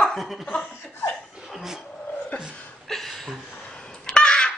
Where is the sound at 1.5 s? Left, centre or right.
Centre.